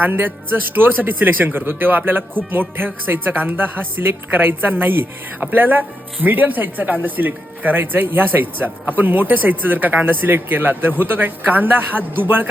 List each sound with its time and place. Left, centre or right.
0.0 s speech: right